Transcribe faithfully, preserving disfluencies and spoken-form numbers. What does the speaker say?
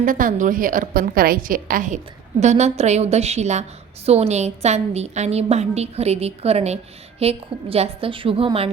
तांदूळ हे अर्पण करायचे आहेत. धनत्रयोदशीला सोने, चांदी आणि भांडी खरेदी करणे हे खूप जास्त शुभ मानले.